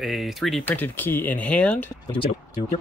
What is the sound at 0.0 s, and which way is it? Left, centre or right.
Speech, centre.